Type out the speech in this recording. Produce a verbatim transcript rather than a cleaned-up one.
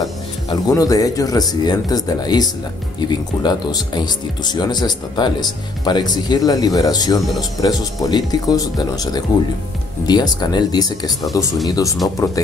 Algunos de ellos residentes de la isla y vinculados a instituciones estatales, para exigir la liberación de los presos políticos del once de julio. Díaz Canel dice que Estados Unidos no protege